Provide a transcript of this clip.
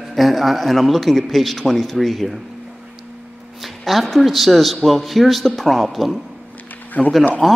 And I'm looking at page 23 here. After it says, well, here's the problem, and we're going to